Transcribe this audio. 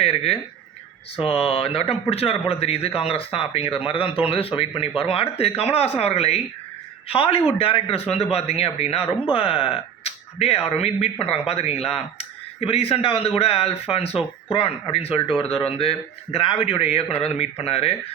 இருக்குது. ஸோ இந்த வட்டம் பிடிச்சிடாரு போல தெரியுது, காங்கிரஸ் தான் அப்படிங்கிற மாதிரி தான் தோணுது. ஸோ வெயிட் பண்ணி பாருவோம். அடுத்து கமலஹாசன் அவர்களை ஹாலிவுட் டேரக்டர்ஸ் வந்து பார்த்தீங்க அப்படின்னா ரொம்ப அப்படியே அவரை மீட் பண்ணுறாங்க, பார்த்துருக்கீங்களா? இப்போ ரீசெண்டாக வந்து கூட அல்ஃபான்சோ குரான் அப்படின்னு சொல்லிட்டு ஒருத்தர் வந்து கிராவிட்டியோட இயக்குனர் வந்து மீட் பண்ணார்.